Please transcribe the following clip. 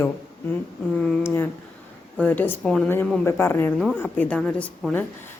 ഞാൻ ഒരു സ്പൂണെന്ന് ഞാൻ മുമ്പേ പറഞ്ഞിരുന്നു. അപ്പോൾ ഇതാണ് ഒരു സ്പൂണ്.